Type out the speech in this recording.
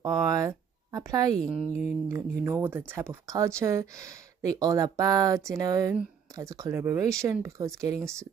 Are applying. You know the type of culture they all about, as a collaboration, because getting